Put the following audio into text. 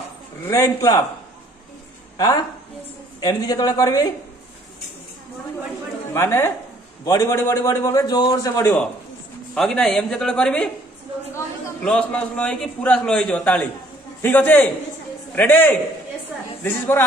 Rain clap. ହଁ, ଏମିତି ଯେତେବେଳେ କରିବି ମାନେ ବଢି ବଢି ବଢି ବଢି ବଢି ଜୋର ସେ ବଢିବ, ହଁ କି ନାଇଁ? ଏମିତି ଯେତେବେଳେ କରିବି, slow slow slow ହେଇକି ପୁରା ସ୍ଲୋ ହେଇଯିବ ତାଳି। ଠିକ ଅଛି? Ready? This is for.